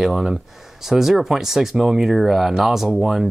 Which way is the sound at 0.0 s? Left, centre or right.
Centre.